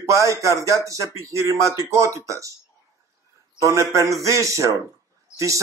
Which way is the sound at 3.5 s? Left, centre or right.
Right.